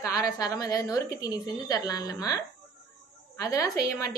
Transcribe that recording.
காரசாரமாக ஏதாவது நொறுக்கு தீனி செஞ்சு தரலாம் இல்லைம்மா? அதெல்லாம் செய்ய மாட்டேன்.